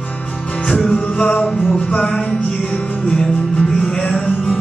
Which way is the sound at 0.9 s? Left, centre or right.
Left.